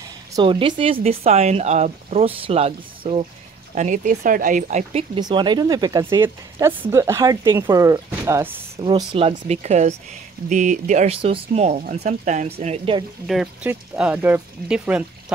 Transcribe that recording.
So this is the sign of rose slugs. So, and it is hard. I picked this one. I don't know if you can see it. That's good, hard thing for us rose slugs because they are so small, and sometimes, you know, they're different.